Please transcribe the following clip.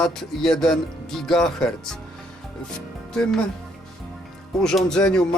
1 GHz. W tym urządzeniu.